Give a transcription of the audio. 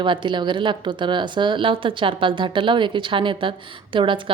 वातीला वगैरे लागतो. तर असं लावतात, 4-5 धाटं लावले की छान येतात तेवढाच.